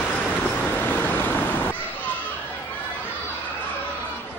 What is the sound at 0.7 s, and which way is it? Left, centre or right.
Waves, left.